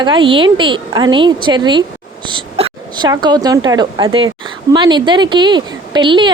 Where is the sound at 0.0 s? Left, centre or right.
Centre.